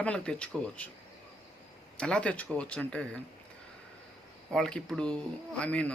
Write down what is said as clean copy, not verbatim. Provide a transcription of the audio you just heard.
మనకు తెచ్చుకోవచ్చు. ఎలా తెచ్చుకోవచ్చు అంటే వాళ్ళకి ఇప్పుడు I mean.